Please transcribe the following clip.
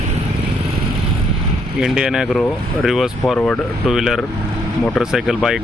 Indian Agro reverse forward two wheeler motorcycle bike.